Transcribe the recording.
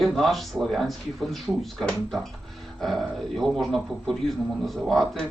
Наш славянський феншуй, скажімо так. Його можна по-різному називати.